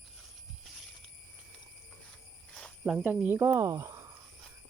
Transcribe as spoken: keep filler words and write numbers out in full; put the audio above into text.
หลังจากนี้ก็